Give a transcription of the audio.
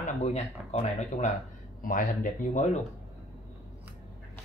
850 nha. Con này nói chung là ngoại hình đẹp như mới luôn.